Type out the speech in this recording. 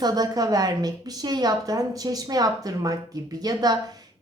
Sadaka vermek, bir şey yaptır, hani çeşme yaptırmak gibi ya da